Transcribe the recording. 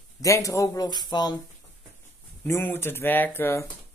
Denkt Roblox van, nu moet het werken.